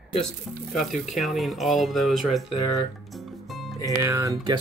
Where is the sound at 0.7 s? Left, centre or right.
Centre.